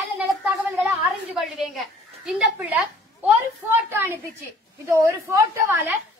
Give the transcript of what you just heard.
நல்ல நல்ல தகவல்களை அறிஞ்சு கொள்ளுவீங்க. இந்த பிள்ளை ஒரு போட்டோ அனுப்பிச்சு, இந்த ஒரு போட்டோவால.